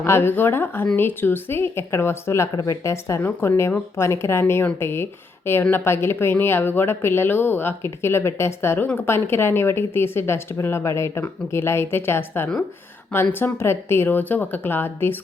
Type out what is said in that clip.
అవి కూడా అన్నీ చూసి ఎక్కడ వస్తువులు అక్కడ పెట్టేస్తాను. కొన్నేమో పనికిరానివి ఉంటాయి, ఏమన్నా పగిలిపోయినాయి అవి కూడా పిల్లలు ఆ కిటికీలో పెట్టేస్తారు. ఇంకా పనికిరాని వాటికి తీసి డస్ట్బిన్లో పడేయటం, ఇంక ఇలా అయితే చేస్తాను. మంచం ప్రతిరోజు ఒక క్లాత్.